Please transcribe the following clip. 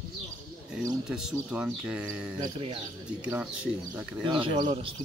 È un tessuto anche da creare. Sì, da creare. Dicevo, allora.